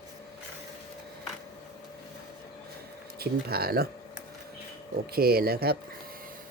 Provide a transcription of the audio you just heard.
ชิ้นผ่าเนาะ โอเคนะครับ